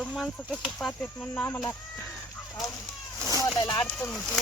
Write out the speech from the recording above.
माणसं कशी पाहतात म्हणून आम्हाला बोलायला अडचण होती.